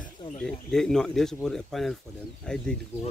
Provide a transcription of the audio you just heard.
They, no, they suppose a panel for them. I dig the borehole.